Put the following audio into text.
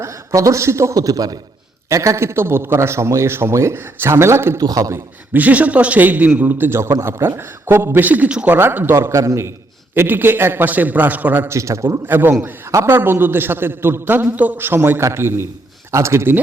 প্রদর্শিত হতে পারে। একাকিত্ব বোধ করার সময়ে সময়ে ঝামেলা কিন্তু হবে, বিশেষত সেই দিনগুলোতে যখন আপনার খুব বেশি কিছু করার দরকার নেই। এটিকে একপাশে ব্রাশ করার চেষ্টা করুন এবং আপনার বন্ধুদের সাথে দুর্দান্ত সময় কাটিয়ে নিন। আজকের দিনে।